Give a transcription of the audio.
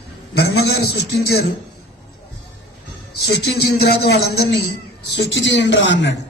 బ్రహ్మగారు సృష్టించారు. సృష్టించిన తర్వాత వాళ్ళందరినీ సృష్టి చేయండి రా అన్నాడు.